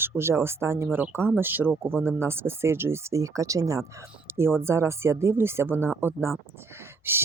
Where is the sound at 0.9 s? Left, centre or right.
Right.